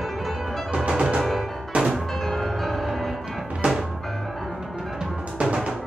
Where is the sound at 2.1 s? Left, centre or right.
Centre.